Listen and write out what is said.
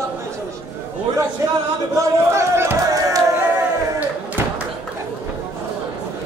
Yapmaya çalış. Oyna çıkar abi, bravo.